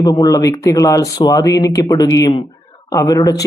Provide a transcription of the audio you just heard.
സമീപമുള്ള വ്യക്തികളാൽ സ്വാധീനിക്കപ്പെടുകയും അവരുടെ.